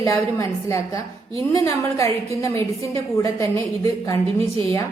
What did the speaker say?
എല്ലാവരും മനസ്സിലാക്കുക. ഇന്ന് നമ്മൾ കഴിക്കുന്ന മെഡിസിന്റെ കൂടെ തന്നെ ഇത് കണ്ടിന്യൂ ചെയ്യാം.